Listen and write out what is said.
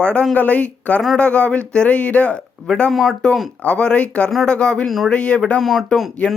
படங்களை கர்நாடகாவில் திரையிட விடமாட்டோம், அவரை கர்நாடகாவில் நுழைய விடமாட்டோம்.